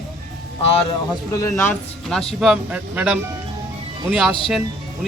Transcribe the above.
আর হসপিটালের nurse Nasifa madam উনি আসছেন। উনি।